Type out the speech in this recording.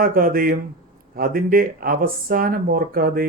ാകാതെയും അതിന്റെ അവസാനമോർക്കാതെയും.